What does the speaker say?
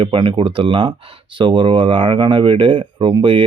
பண்ணி கொடுத்துடலாம். ஸோ ஒரு ஒரு அழகான வீடு, ரொம்ப.